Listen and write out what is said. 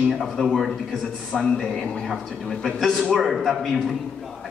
Of the word because it's Sunday and we have to do it. But this word that we read.